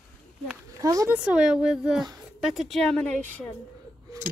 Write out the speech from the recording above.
Yeah. Cover the soil with better germination.